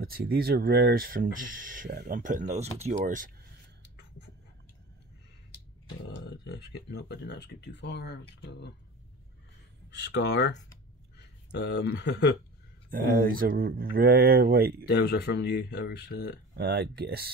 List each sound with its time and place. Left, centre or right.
0.0 s speech: right
3.8 s a sound: left
6.0 s speech: left
9.8 s speech: left
12.9 s speech: right
14.9 s speech: left
16.5 s speech: right